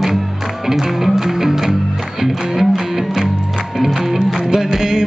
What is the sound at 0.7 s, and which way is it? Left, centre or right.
Music, centre.